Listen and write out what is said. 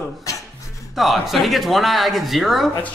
Dog, so he gets one eye, I get zero? That's